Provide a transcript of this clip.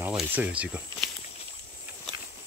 나와 있어요 지금.